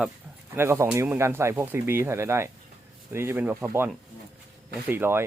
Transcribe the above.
นั่นก็2 นิ้วเหมือนกันใส่พวก CB ใส่อะไรได้ ตัวนี้จะเป็นแบบคาร์บอน เนี่ย400